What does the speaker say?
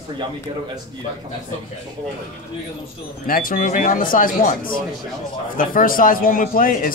Next, we're moving on to size 1s. The first size 1 we play is